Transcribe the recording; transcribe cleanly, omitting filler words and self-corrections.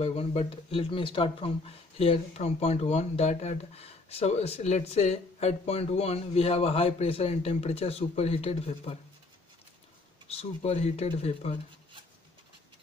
By one, but let me start from here, from point 1, that at, so let's say at point 1 we have a high pressure and temperature superheated vapor.